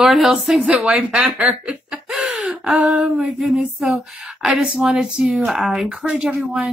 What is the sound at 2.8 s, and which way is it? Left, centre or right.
Speech, right.